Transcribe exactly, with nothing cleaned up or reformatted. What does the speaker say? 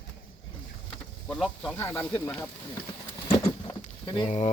กดล็อกสองข้างดันขึ้นมาครับ แค่นี้